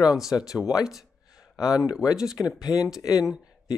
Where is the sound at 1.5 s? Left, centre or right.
Left.